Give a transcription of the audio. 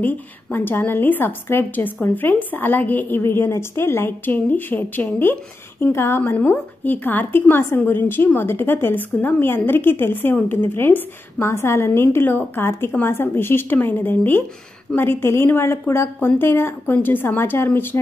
మన ఛానల్ని సబ్స్క్రైబ్ చేసుకోండి ఫ్రెండ్స్. అలాగే ఈ వీడియో నచ్చితే లైక్ చేయండి, షేర్ చేయండి. ఇంకా మనము ఈ కార్తీక మాసం గురించి మొదటగా తెలుసుకుందాం. మీ అందరికీ తెలిసే ఉంటుంది ఫ్రెండ్స్, మాసాలన్నింటిలో కార్తీక మాసం విశిష్టమైనదండి. మరి తెలియని వాళ్ళకు కూడా కొంతైనా కొంచెం సమాచారం ఇచ్చిన.